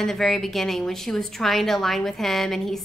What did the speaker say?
In the very beginning, when she was trying to align with him and he